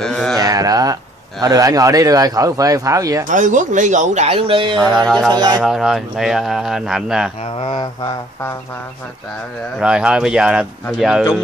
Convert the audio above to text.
Chủ nhà đó. Thôi được rồi, anh ngồi đi, được rồi, khỏi phê pháo gì á. Thôi quất ly rượu đại luôn đi. Thôi thôi thôi thôi thôi, thôi. Đây anh Hạnh nè. Rồi thôi bây giờ là bây giờ.